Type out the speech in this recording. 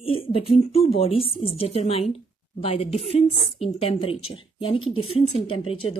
between two bodies is determined by the difference in temperature, यानी कि difference in temperature.